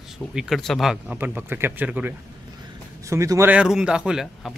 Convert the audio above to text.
सो इकडचा भाग आपण फक्त कॅप्चर करूया. सो मी तुम्हाला या रूम दाखवल्या. आपण.